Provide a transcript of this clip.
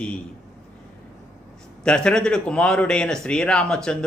దశరథుడి కుమారుడైన శ్రీరామచంద్రుడు.